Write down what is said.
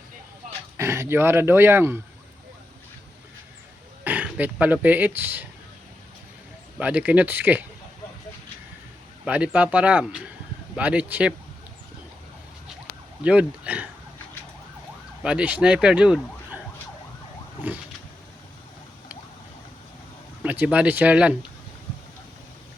Johara Doyang, Pet Palo PH, Buddy Kinutski, Buddy Paparam, Buddy Chip Jude, Buddy Sniper Jude, at si Buddy Sherlan.